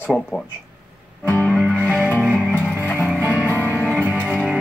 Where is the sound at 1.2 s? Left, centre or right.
Left.